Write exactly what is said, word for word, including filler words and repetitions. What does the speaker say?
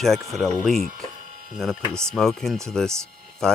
Check for a leak. I'm gonna put the smoke into this.